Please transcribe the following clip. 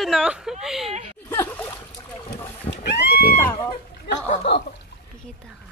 No? Nakikita ko? Oo. Kikita ka.